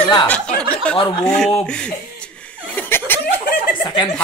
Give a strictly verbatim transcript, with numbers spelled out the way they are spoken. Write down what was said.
और वो सेकंड।